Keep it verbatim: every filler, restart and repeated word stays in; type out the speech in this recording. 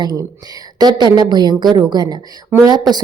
नाही, तर त्यांना भयंकर रोगांना मुळापासून.